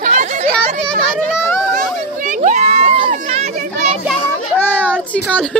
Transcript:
Archie.